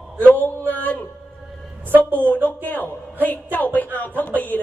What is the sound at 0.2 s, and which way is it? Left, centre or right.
Speech, left.